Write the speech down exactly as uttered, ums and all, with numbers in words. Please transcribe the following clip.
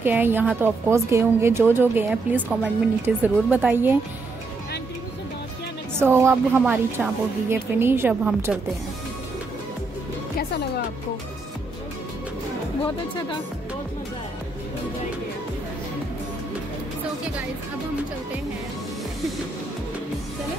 गए हैं यहाँ तो ऑफकोर्स गए होंगे, जो जो गए हैं प्लीज़ कमेंट में नीचे ज़रूर बताइए। सो, अब हमारी चाप हो गई है फिनिश, अब हम चलते हैं। कैसा लगा आपको? बहुत अच्छा था, बहुत मज़ा आया, एंजॉय किया। So okay guys, अब हम चलते हैं। चले।